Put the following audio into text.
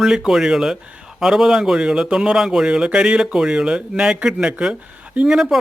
പുള്ളിക്കോഴികൾ, 60-ാം കോഴികൾ, 90-ാം കോഴികൾ, കരിയിലക്കോഴികൾ, naked neck, ഇങ്ങനെ.